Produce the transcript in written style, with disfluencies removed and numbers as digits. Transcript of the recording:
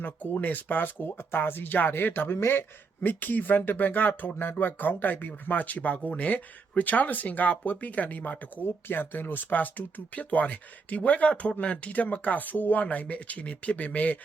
2ဂိုးနဲ့ Spurs ကိုအသာစီးရတယ်။ဒါပေမဲ့ Mickey Van de Ven က Tottenham အတွက်ခေါင်းတိုက်ပြီးပထမချေပဂိုးနဲ့ Richarlison ကပွဲပြီးခါနီးမှာတဂိုးပြန်သွင်းလို့ Spurs 2-2ဖြစ်သွားတယ်။ဒီပွဲက Tottenham ဒီထက်မကဆိုးဝါးနိုင်မဲ့အခြေအနေဖြစ်ပေမဲ့